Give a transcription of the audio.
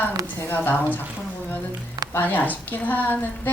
제가 나온 작품을 보면은 많이 아쉽긴 하는데.